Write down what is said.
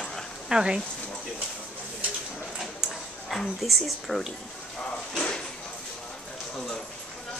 Okay. And this is Brody. Hello.